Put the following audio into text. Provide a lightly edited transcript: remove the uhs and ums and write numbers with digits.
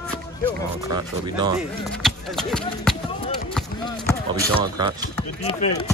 Come on, Crunch. What we doing? What we doing, Crunch? Good defense.